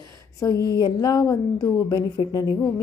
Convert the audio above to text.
So ಈ ಎಲ್ಲ ಒಂದು ಬೆನಿಫಿಟ್ನ ನೀವು.